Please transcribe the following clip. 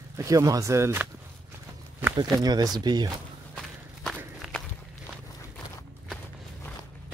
Aquí vamos a hacer el pequeño desvío.